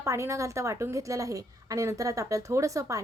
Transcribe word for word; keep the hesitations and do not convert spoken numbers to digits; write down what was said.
पाणी न घालता वाटून घेतलेलं आहे आणि नंतर आता आपल्याला थोडंसं पाणी.